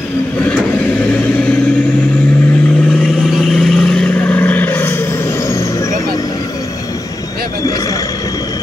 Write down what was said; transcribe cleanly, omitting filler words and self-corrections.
Ya, bantu.